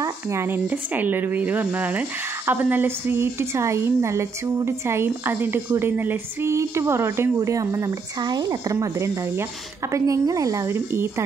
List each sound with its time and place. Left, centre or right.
0.0 s a sound: right
0.5 s speech: right
6.5 s a woman's voice: right
7.3 s speech: right
8.7 s a woman's voice: right
10.7 s a woman's voice: right